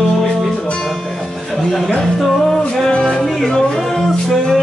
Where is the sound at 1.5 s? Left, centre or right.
Centre.